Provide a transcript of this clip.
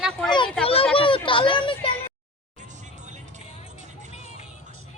করে নিই, তারপর দেখাচ্ছি তোমাদের।